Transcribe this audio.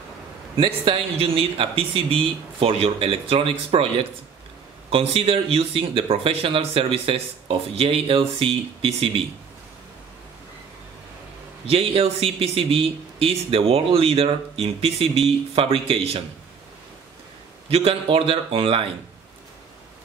Next time you need a PCB for your electronics project, consider using the professional services of JLCPCB. JLCPCB is the world leader in PCB fabrication. You can order online.